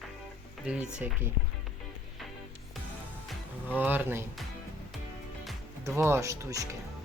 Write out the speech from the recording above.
Дивіться, який. Гарний. Два штучки.